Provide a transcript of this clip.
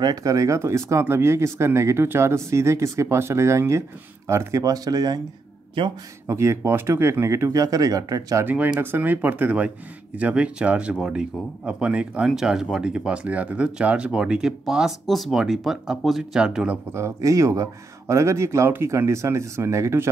Attract करेगा, तो इसका मतलब ये है कि इसका नेगेटिव चार्ज सीधे किसके पास चले जाएंगे, अर्थ के पास चले जाएंगे। क्यों? क्योंकि एक पॉजिटिव के एक नेगेटिव क्या करेगा, attract. Charging by induction में ही पढ़ते थे भाई कि जब एक चार्ज बॉडी को अपन एक अनचार्ज बॉडी के पास ले जाते थे तो चार्ज बॉडी के पास उस बॉडी पर opposite charge develop होता था, यही होगा। और अगर ये क्लाउड की कंडीशन है जिसमें नेगेटिव